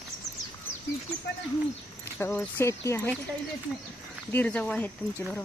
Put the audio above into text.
शेती पण आहे. हो, शेती आहे. काही देत नाही. दीरजाऊ आहेत तुमची, बरोबर.